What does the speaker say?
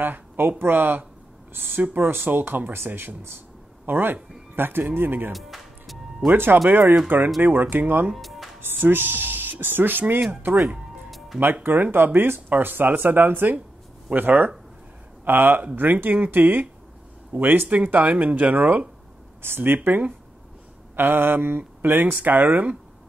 Oprah Super Soul Conversations. All right, back to Indian again. Which hobby are you currently working on? Sushmi 3. My current hobbies are salsa dancing with her, drinking tea, wasting time in general, sleeping, playing Skyrim.